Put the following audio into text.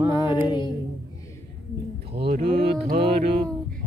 আমারে, ধরো ধরো।